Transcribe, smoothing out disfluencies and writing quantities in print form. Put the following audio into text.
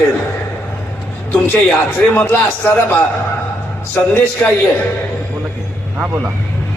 तुमच्या यात्रेमधला असणारा संदेश काय आहे? बोला की. हां, बोला.